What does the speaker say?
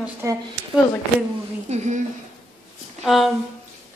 It was a good movie.